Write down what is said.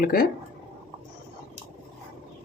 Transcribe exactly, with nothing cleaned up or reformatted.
உங்களுக்கு.